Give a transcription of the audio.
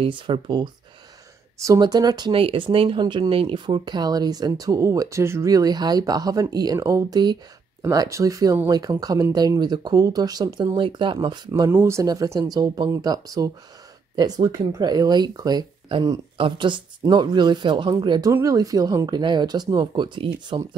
For both. So my dinner tonight is 994 calories in total, which is really high, but I haven't eaten all day. I'm actually feeling like I'm coming down with a cold or something like that. My nose and everything's all bunged up, so it's looking pretty likely. And I've just not really felt hungry. I don't really feel hungry now. I just know I've got to eat something.